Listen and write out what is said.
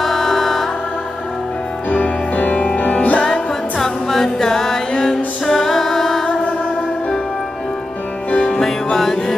และคนธรรมดาอย่างฉัน ไม่ว่าจะ